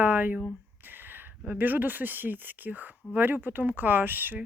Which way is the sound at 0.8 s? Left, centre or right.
Right.